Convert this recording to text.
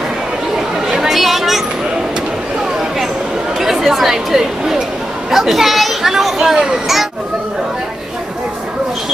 Dang it. That's his name too. Okay. I don't.